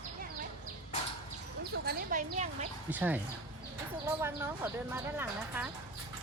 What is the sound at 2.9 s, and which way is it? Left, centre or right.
Speech, centre.